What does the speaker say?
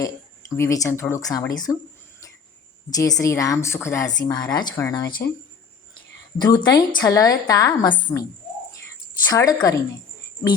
વિવેચન થોડુંક સાંભળીશું, જે શ્રી રામ સુખદાસજી મહારાજ વર્ણવે છે. ધૃતૈ છલયતામસ્મિ, છળ કરીને.